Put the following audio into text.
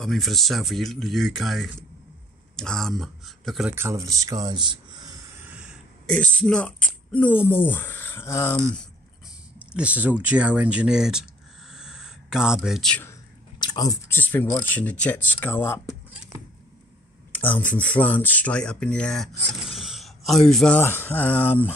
I mean, for the south of the UK, look at the colour of the skies. It's not normal. This is all geoengineered garbage. I've just been watching the jets go up from France straight up in the air over.